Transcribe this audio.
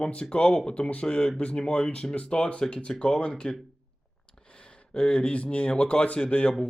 Вам цікаво, тому що я якби знімаю інші міста, всякі цікавинки, різні локації, де я був.